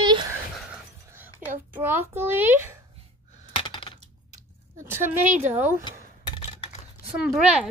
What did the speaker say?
We have broccoli, a tomato, some bread.